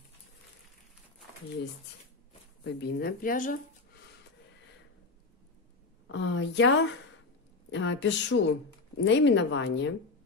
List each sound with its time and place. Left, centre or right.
2.6 s speech: left
6.1 s a woman's voice: left
7.7 s a woman's voice: left